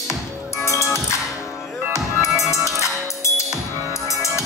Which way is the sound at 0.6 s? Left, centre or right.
Left.